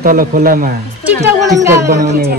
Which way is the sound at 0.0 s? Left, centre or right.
Right.